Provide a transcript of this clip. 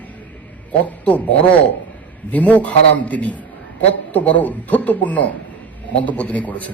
কত বড় নিমক হারাম তিনি, কত বড় উদ্ধত্যপূর্ণ মন্তব্য তিনি করেছেন।